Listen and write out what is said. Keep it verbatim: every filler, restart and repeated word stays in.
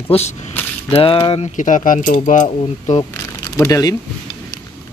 Infus. Dan kita akan coba untuk bedelin.